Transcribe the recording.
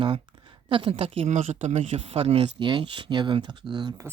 Na ten taki może to będzie w formie zdjęć, nie wiem, tak.